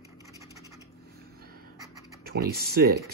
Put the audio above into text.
26.